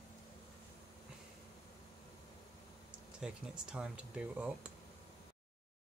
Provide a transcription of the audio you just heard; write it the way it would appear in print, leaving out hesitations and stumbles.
Taking its time to boot up.